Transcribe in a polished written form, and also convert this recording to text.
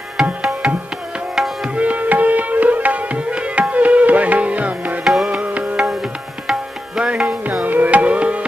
बहिया मरोर, बहिया मरोर।